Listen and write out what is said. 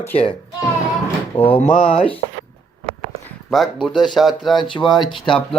Ki. Olmaz. Bak burada satranç var, kitaplar.